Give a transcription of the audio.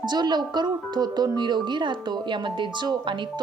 जो लवकर उठतो तो निरोगी राहतो. यामध्ये जो आणि तो.